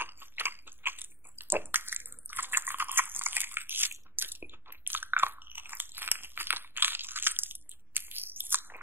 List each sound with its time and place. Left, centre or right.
0.0 s chewing: right